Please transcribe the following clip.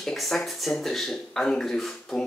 Exakt zentrische Angriffspunkt.